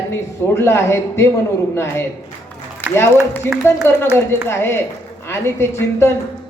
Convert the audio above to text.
त्यांनी सोडलं आहे ते मनोरुग्ण आहेत. यावर चिंतन करणं गरजेचं आहे आणि ते चिंतन.